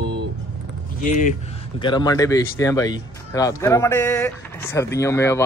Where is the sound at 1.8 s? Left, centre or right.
Centre.